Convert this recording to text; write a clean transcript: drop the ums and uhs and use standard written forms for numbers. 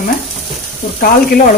நம்ம ஒரு 1/4 கிலோ அளவு.